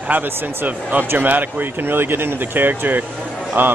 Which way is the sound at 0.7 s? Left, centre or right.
Right.